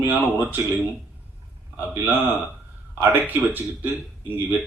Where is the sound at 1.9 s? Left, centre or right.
Right.